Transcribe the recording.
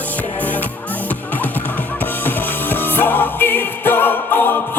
Sag ich da.